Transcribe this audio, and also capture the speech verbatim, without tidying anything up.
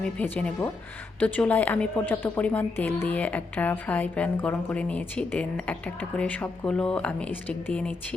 আমি ভেজে নেব। তো চুলায় আমি পর্যাপ্ত পরিমাণ তেল দিয়ে একটা ফ্রাই প্যান গরম করে নিয়েছি। দেন একটা একটা করে সবগুলো আমি স্টিক দিয়ে নিচ্ছি।